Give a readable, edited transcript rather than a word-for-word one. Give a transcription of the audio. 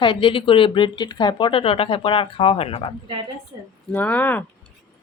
খাই দেরি করে, ব্রেড টেড খায়, পরোটা টরোটা খায়, পরে আর খাওয়া হয় না ভাত। না।